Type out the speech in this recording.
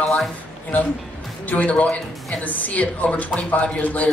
My life, you know, doing the role, and to see it over 25 years later.